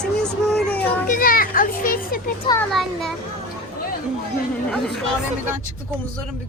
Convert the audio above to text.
Böyle ya. Çok güzel alışveriş sepeti al anne. AVM'den çıktık, omuzlarım.